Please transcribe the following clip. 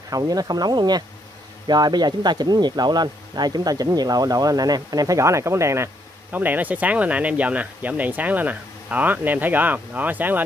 Hầu như nó không nóng luôn nha. Rồi bây giờ chúng ta chỉnh nhiệt độ lên. Đây chúng ta chỉnh nhiệt độ lên nè anh em. Anh em thấy rõ nè, có bóng đèn nè. Có bóng đèn nó sẽ sáng lên nè anh em dòm nè, dòm đèn sáng lên nè. Đó, anh em thấy rõ không? Đó, sáng lên.